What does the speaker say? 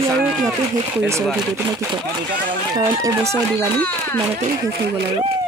আৰু ইয়াতে শেষ কৰিছোঁ আৰু ভিডিঅ'টো, নে কি কয়? কাৰণ এইবছৰ দিৱালী ইমানতেই শেষ হৈ গ'ল আৰু।